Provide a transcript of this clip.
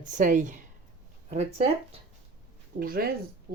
Цей рецепт уже.